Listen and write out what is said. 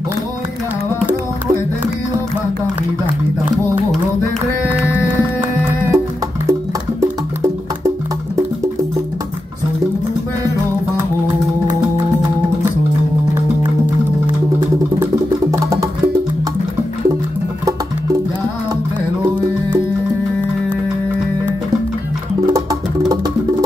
Oiga, varón, no he tenido fantasmitas ni tampoco los de tres. Soy un rumbero famoso. Ya usted lo ve.